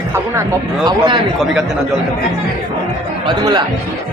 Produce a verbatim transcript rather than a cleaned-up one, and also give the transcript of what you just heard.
খাবো না, কফি খাবো না আমি। কফি খাচ্ছে না, জল খাচ্ছে। হজমোলা।